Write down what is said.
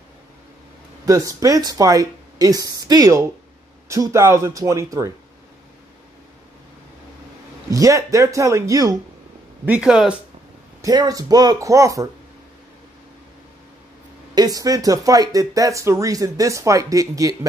The Spence fight is still 2023. Yet they're telling you because Terence Bud Crawford is fit to fight that that's the reason this fight didn't get made.